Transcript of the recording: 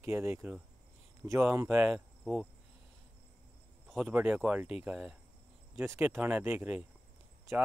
किया देख रहे हो, जो हम्प है वो बहुत बढ़िया क्वालिटी का है। जो इसके थन है देख रहे।